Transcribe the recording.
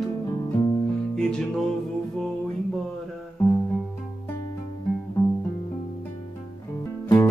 E de novo vou embora.